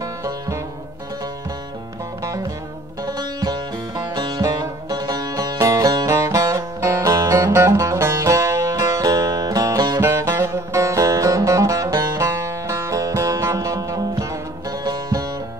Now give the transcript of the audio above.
(no speech)